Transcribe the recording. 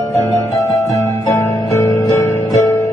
(no speech)